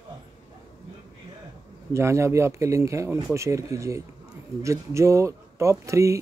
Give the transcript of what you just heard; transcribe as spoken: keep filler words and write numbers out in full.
जहाँ जहाँ भी आपके लिंक हैं उनको शेयर कीजिए। जो टॉप थ्री।